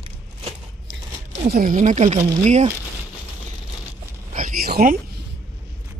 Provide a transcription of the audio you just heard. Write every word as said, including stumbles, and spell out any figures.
Vamos a arreglar una calcamonía al viejón.